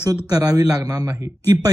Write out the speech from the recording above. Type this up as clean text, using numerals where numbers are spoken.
शोध करावी लागणार नाही की.